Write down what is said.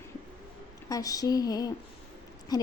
अशी हे.